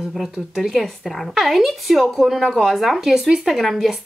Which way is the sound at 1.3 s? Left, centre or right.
Centre.